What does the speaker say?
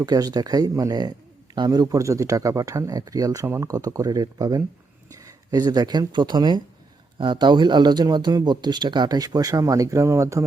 Cash দেখাই, মানে নামের উপর যদি টাকা পাঠান 1 রিয়াল সমান কত করে রেট পাবেন। এই যে দেখেন, প্রথমে তাওহিল আলরাজের মাধ্যমে 32 টাকা 28 পয়সা, মানিগ্রামের মাধ্যমে।